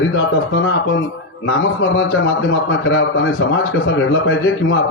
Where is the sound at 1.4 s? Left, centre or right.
Left.